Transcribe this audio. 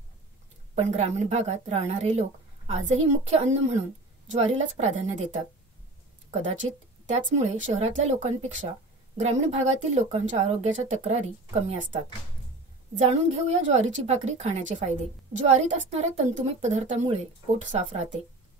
पण ग्रामीण भागात राहणारे लोक आजही मुख्य अन्न म्हणून ज्वारीलाच प्राधान्य देतात. कदाचित त्याचमुळे शहरातल्या लोकांपेक्षा ग्रामीण भागातील लोकांच्या आरोग्याच्या तक्रारी कमी असतात. जाणून घेऊया ज्वारीची भाकरी खाण्याचे फायदे. ज्वारीत असणाऱ्या तंतुमय पदार्थामुळे पोट साफ राहते.